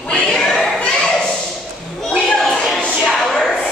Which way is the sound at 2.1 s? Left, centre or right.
Centre.